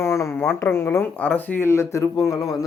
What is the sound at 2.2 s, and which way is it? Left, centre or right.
Speech, left.